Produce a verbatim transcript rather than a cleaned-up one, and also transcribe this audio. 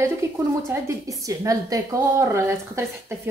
هادو كيكونوا متعدد الاستعمال، الديكور تقدري تحطي فيهم.